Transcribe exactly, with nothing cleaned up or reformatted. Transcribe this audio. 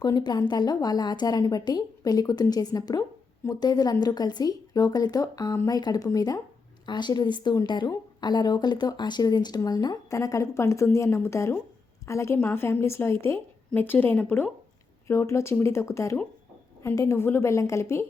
కొన్ని ప్రాంతాల్లో వాళ్ళ ఆచారాన్ని బట్టి పెళ్లి కూతురుని చేసినప్పుడు ముత్తైదులందరూ కలిసి రోకలితో ఆ అమ్మాయి కడుపు మీద ఆశీర్వదిస్తూ ఉంటారు. అలా రోకలితో ఆశీర్వదించడం వలన తన కడుపు పండుతుంది అని నమ్ముతారు. అలాగే మా ఫ్యామిలీస్లో అయితే మెచ్యూర్ అయినప్పుడు రోట్లో చిమిడి తొక్కుతారు. అంటే నువ్వులు బెల్లం కలిపి.